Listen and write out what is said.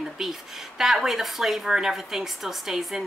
The beef. That way the flavor and everything still stays in.